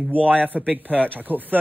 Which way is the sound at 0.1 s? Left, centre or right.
Right.